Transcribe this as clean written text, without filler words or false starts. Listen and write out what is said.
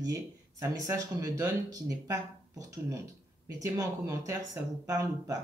C'est un message qu'on me donne qui n'est pas pour tout le monde. Mettez-moi en commentaire si ça vous parle ou pas.